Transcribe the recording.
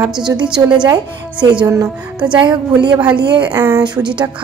ভাবছে যদি চলে যায় সেই জন্য। তো যাই হোক, ভুলিয়ে ভালিয়ে সুজিটা।